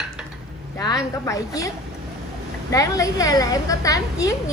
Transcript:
Đó, em có 7 chiếc. Đáng lý ra là em có 8 chiếc.